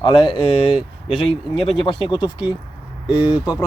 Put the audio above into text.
Ale jeżeli nie będzie właśnie gotówki, po prostu.